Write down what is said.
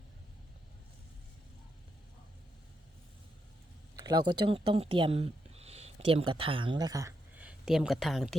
เราก็ต้องเตรียมกระถางแล้วค่ะ เตรียมกระถาง